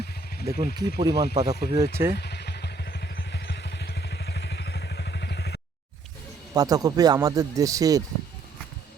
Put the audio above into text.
দেখুন কি পরিমাণ পাতাকপি হয়েছে। পাতাকপি আমাদের দেশের।